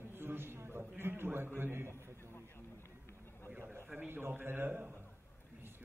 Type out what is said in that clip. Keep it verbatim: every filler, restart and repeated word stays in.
Une souche qui n'est pas du tout inconnue, on va dire la famille d'entraîneurs, puisque